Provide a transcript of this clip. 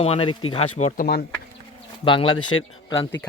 মানের একটি ঘাস বর্তমান বাংলাদেশের প্রান্তিক।